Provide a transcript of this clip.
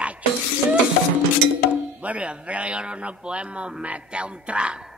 Bueno, pero yo no nos podemos meter un trago.